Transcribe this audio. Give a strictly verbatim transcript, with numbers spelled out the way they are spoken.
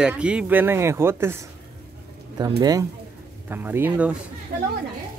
Aquí venden ejotes también, tamarindos.